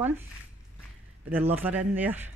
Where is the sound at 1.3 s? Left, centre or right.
Centre.